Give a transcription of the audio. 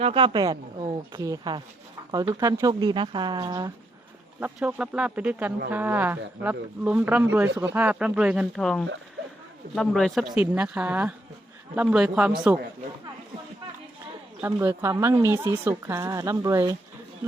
998 โอเคค่ะ ขอให้ทุกท่านโชคดีนะคะ รับโชครับลาภไปด้วยกันค่ะ รับลุ้มร่ำรวยสุขภาพ ร่ำรวยเงินทอง ร่ำรวยทรัพย์สินนะคะ ร่ำรวยความสุข ร่ำรวยความมั่งมีสีสุขค่ะ ร่ำรวย